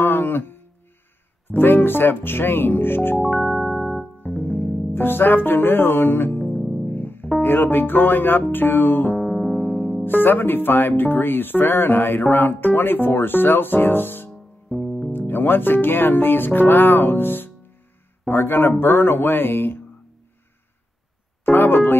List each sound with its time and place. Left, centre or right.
0.0 s a sound: left
1.5 s speech: left
3.2 s music: centre
3.5 s electric piano: centre
4.0 s music: left
4.9 s speech: left
6.3 s music: left
6.6 s music: centre
6.9 s music: left
10.0 s speech: left
14.7 s music: centre
15.1 s speech: left
21.5 s music: left